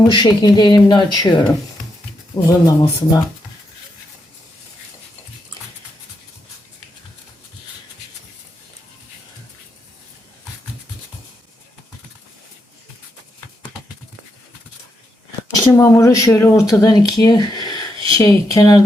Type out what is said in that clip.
Bu şekilde elimle açıyorum uzunlamasına. Açtım hamuru şöyle ortadan ikiye kenar.